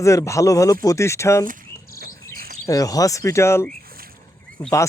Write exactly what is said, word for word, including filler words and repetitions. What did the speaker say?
ভালো ভালো প্রতিষ্ঠান, হসপিটাল, বাস।